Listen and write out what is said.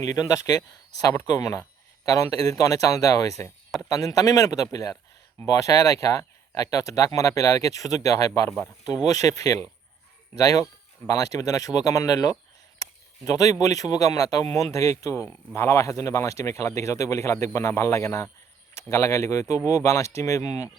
লিটন দাসকে সাপোর্ট করবো না, কারণ এদেরকে অনেক চান্স দেওয়া হয়েছে। আর তানজিম তামিমের মতো প্লেয়ার বসায় রাখা একটা হচ্ছে ডাক মারা প্লেয়ারকে সুযোগ দেওয়া হয় বারবার, তবুও সে ফেল। যাই হোক, বাংলাদেশ টিমের জন্য শুভকামনা রইল। যতই বলি শুভকামনা, তাও মন থেকে একটু ভালোবাসার জন্য বাংলাদেশ টিমের খেলা দেখি। যতই বলি খেলা দেখবো না, ভালো লাগে না, গালাগালি করি, তবুও বাংলাদেশ টিমের।